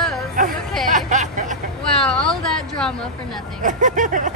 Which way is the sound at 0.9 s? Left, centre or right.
Right.